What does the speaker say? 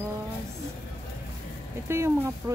Ito yung mga fruit.